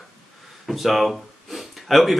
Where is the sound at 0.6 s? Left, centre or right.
Centre.